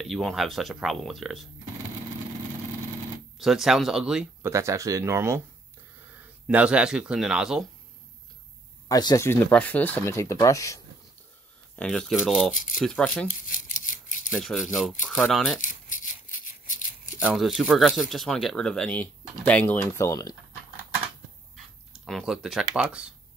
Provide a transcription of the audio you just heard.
You won't have such a problem with yours. So it sounds ugly, but that's actually a normal. Now it's going to ask you to clean the nozzle. I suggest using the brush for this. I'm going to take the brush and just give it a little toothbrushing. Make sure there's no crud on it. I don't do super aggressive, just want to get rid of any dangling filament. I'm going to click the checkbox.